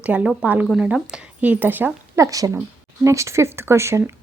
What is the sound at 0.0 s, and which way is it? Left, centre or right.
Speech, centre.